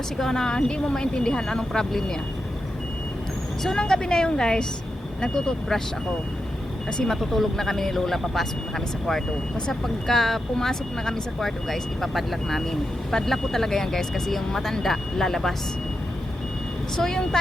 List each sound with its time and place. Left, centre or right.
0.2 s speech: centre
3.8 s speech: centre
6.9 s speech: centre
17.0 s speech: centre